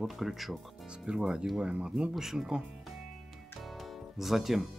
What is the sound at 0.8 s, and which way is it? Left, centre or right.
Speech, centre.